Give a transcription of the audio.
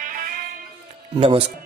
नमस्कार।